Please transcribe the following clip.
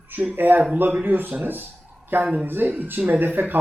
Çünkü eğer bulabiliyorsanız kendinize içi MDF.